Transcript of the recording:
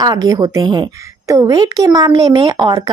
आगे होते हैं। तो वेट के मामले में ऑर्का।